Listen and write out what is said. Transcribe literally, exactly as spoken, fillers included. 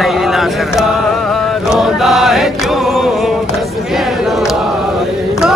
रोंदा है क्यों?